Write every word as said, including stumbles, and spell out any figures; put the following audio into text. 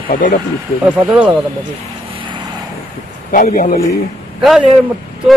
Fatorda police station. हय, फातोर्डा लागता office. काल बी आसलेली. काल हे.